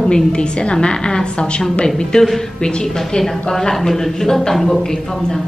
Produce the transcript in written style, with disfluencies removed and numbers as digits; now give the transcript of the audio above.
Mình thì sẽ là mã A674. Quý chị có thể là coi lại một lần nữa toàn bộ cái form dáng.